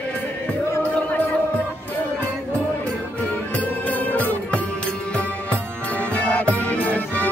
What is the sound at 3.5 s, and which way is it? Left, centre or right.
Music, centre.